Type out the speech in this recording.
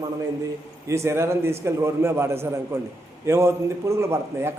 మనమైంది, ఈ శరీరం తీసుకెళ్ళి రోడ్డు మీద పడేశారు అనుకోండి, ఏమవుతుంది? పురుగులు పడుతున్నాయి.